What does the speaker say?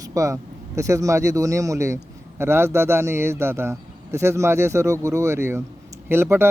पुष्पा, तसेच माझी दोन्ही मुले राजदादा आणि यशदादा, तसेच माझे सर्व गुरुवर्य हेलपटा.